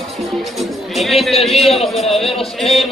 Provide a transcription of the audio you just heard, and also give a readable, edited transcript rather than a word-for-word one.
En este día los verdaderos héroes.